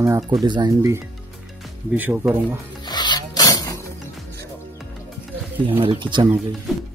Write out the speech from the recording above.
मैं आपको डिज़ाइन भी शो करूँगा। ये हमारी किचन हो गई।